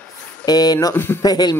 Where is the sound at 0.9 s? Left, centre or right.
Left.